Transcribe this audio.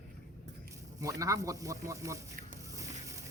หมดนะครับหมดหมดหมดหมด